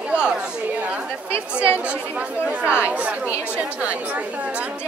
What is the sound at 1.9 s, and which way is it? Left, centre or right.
Speech, right.